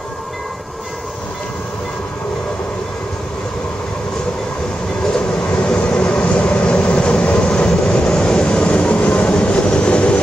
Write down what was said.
(no speech)